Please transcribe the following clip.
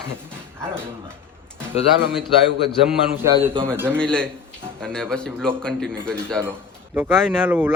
હાલો જમવા. તો ચાલો મિત્રો, આવ્યું કંઈક જમવાનું છે આજે, તો અમે જમી લઈ અને પછી બ્લોગ કન્ટિન્યુ કરી. ચાલો તો કાંઈ ને, હાલો.